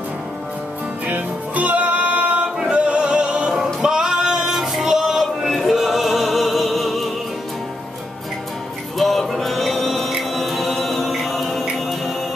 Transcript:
In Florida, my Florida, Florida.